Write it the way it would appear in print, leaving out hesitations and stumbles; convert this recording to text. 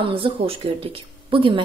Hamınızı xoş gördük. Bu gün.